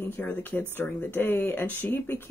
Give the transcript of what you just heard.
Care of the kids during the day, and she